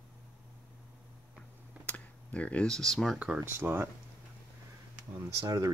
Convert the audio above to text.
There is a smart card slot on the side of the